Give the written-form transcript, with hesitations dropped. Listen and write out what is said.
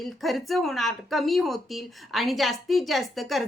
खर्च होणार कमी होतील आणि जास्तीत जास्त कर्ज.